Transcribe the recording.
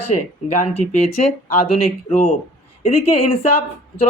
গানটি পেয়েছে আধুনিক রূপ। এদিকে ইনসাফ।